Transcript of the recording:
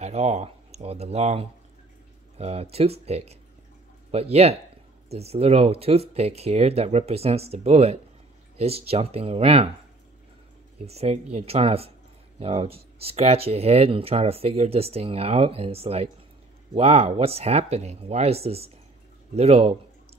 At all, or the long toothpick. But yet, this little toothpick here that represents the bullet is jumping around. You're trying to scratch your head and try to figure this thing out, and it's like, wow, what's happening? Why is this little